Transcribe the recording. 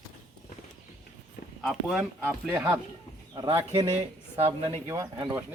आपण आपले हात राखेने, साबणाने किंवा हँडवॉशने.